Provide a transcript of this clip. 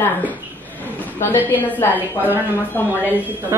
¿Dónde tienes la licuadora nomás para moler el jitomate?